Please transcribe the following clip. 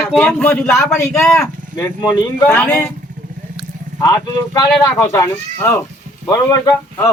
બેંકમાં જ લાવવા પડી ગયા. બેંકમાં નહીં ગયા? તાને? હા, તો કાલે રાખો તાને. હવ. બરોબર કે? હવ.